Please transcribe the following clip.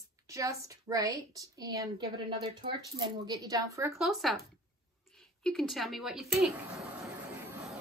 Just right, and give it another torch, and then we'll get you down for a close-up. You can tell me what you think.